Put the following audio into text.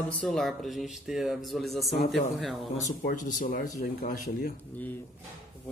Do celular, pra gente ter a visualização em tempo real. né? Então O suporte do celular você já encaixa ali, ó. E eu vou